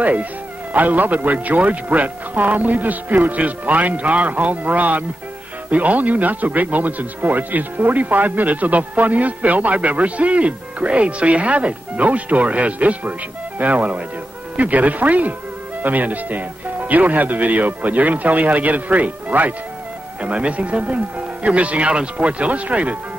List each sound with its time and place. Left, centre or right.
0.0 s speech: right